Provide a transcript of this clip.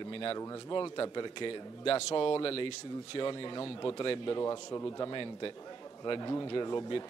Determinare una svolta, perché da sole le istituzioni non potrebbero assolutamente raggiungere l'obiettivo.